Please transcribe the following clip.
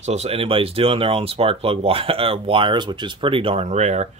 So if anybody's doing their own spark plug wires, which is pretty darn rare.